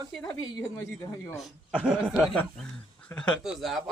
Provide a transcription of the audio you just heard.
ના બે ગયો મજી તો. તો.